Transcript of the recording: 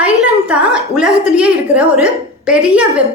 Thailand தான் உலகத்திலேயே இருக்கிற ஒரு பெரிய வெப்.